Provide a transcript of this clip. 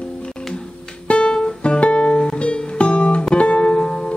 (no speech)